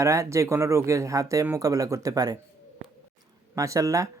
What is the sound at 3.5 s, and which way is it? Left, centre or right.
Speech, right.